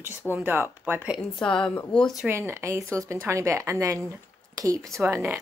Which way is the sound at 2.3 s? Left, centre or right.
Right.